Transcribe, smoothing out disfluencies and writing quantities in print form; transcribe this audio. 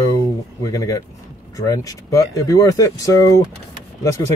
So we're gonna get drenched, but it'll be worth it. So let's go say